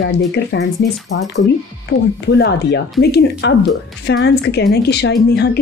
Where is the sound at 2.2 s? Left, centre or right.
Left.